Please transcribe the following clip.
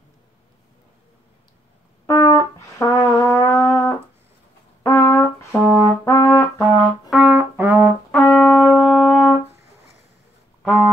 (no speech)